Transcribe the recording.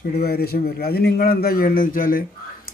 Speed variation വരില്ല. അത് നിങ്ങളെന്താ ചെയ്യേണ്ടതെന്ന് വെച്ചാൽ,